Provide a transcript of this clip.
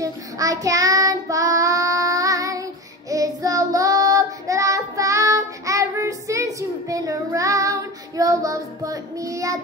I can't find is the love that I found ever since you've been around. Your love's put me at